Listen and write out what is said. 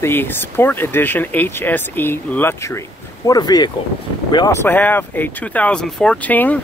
The Sport Edition HSE Luxury. What a vehicle. We also have a 2014.